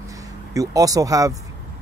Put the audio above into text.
You also have